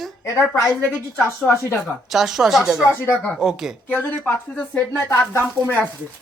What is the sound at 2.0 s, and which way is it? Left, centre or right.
Speech, centre.